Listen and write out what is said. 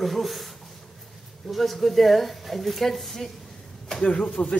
Roof. You must go there and you can see the roof of the